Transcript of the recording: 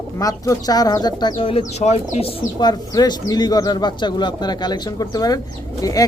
মাত্র 4000 টাকা হলে 6 piece super fresh মিলিগররার বাচ্চাগুলো আপনারা কালেকশন করতে পারেন। এই।